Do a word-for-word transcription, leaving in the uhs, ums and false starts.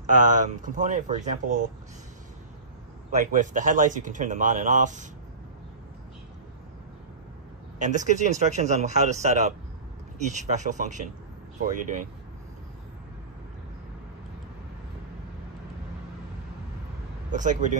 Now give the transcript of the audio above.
um, component. For example, like with the headlights, you can turn them on and off. And this gives you instructions on how to set up each special function for what you're doing. Looks like we're doing